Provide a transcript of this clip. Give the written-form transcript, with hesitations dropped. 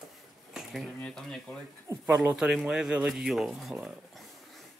Samozřejmě je tam několik. Upadlo tady moje veledílo, hele.